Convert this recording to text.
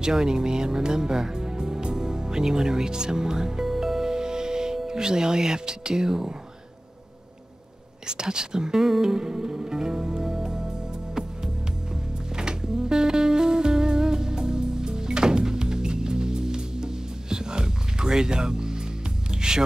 Joining me, and remember, when you want to reach someone, usually all you have to do is touch them. It's a great show.